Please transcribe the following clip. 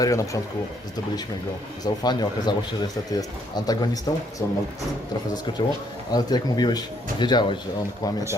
Na początku zdobyliśmy jego zaufanie, okazało się, że niestety jest antagonistą, co nas trochę zaskoczyło, ale ty, jak mówiłeś, wiedziałeś, że on kłamie, tak?